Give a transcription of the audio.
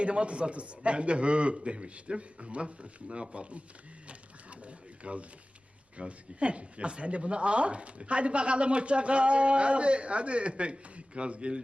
30 30. Ben de hı demiştim ama ne yapalım? Kaz Al sen de bunu al. Hadi bakalım, hoşça kal. Hadi hadi. Kaz gelecek.